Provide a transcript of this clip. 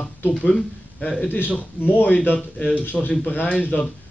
Toppen. Het is toch mooi dat, zoals in Parijs, dat.